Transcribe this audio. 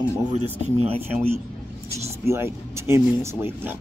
I'm over this commute. I can't wait to just be like 10 minutes away from that.